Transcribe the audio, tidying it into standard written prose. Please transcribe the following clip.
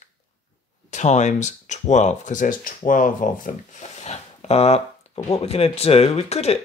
times 12, because there's 12 of them. But what we're going to do, we could